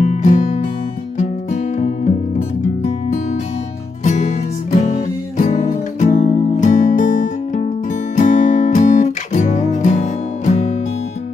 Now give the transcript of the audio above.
It's been a long, long.